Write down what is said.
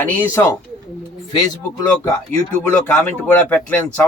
కనీసం ఫేస్బుక్లో యూట్యూబ్లో కామెంట్ కూడా పెట్టలేని.